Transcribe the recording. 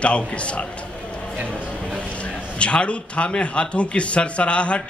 दाव के साथ। झाड़ू थामे हाथों की सरसराहट।